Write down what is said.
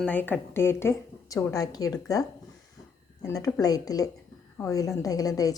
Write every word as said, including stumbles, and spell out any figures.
നന്നായി കട്ടിയായിട്ട് ചൂടാക്കിയെടുക്കുക. എന്നിട്ട് പ്ലേറ്റിൽ ഓയിലെന്തെങ്കിലും തേച്ച്.